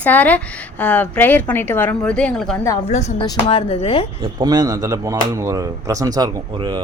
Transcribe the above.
சாரை ப்ரேயர் பண்ணிட்டு வரும்பொழுது எங்களுக்கு வந்து அவ்வளோ சந்தோஷமாக இருந்தது. எப்போவுமே அந்த இடத்துல போனாலும் ஒரு ப்ரெசன்ஸாக இருக்கும். ஒரு.